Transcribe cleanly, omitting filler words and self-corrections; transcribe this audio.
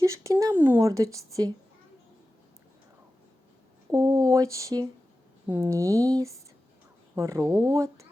Трішки на мордочці, очі, ніс, рот.